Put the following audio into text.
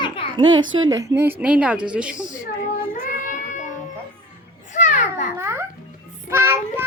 Ne söyle. Neyle alacağız aşkım? Sonra.